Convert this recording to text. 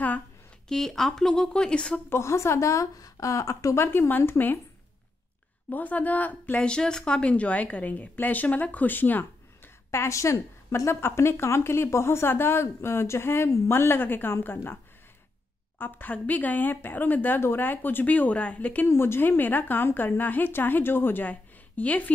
था कि आप लोगों को इस वक्त बहुत ज़्यादा अक्टूबर के मंथ में बहुत ज़्यादा प्लेजर्स को आप इंजॉय करेंगे। प्लेजर मतलब खुशियाँ, पैशन मतलब अपने काम के लिए बहुत ज़्यादा जो है मन लगा के काम करना। आप थक भी गए हैं, पैरों में दर्द हो रहा है, कुछ भी हो रहा है, लेकिन मुझे मेरा काम करना है चाहे जो हो जाए, ये।